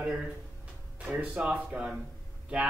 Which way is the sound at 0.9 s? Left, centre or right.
Centre.